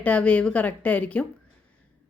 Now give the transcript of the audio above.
ആ വേവ് കറക്റ്റായിരിക്കും.